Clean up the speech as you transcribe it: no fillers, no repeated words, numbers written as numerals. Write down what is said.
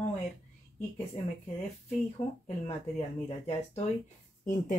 Mover y que se me quede fijo el material. Mira, ya estoy intentando.